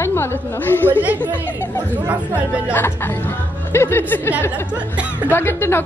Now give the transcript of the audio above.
ማለት ነው። በግድ ነው።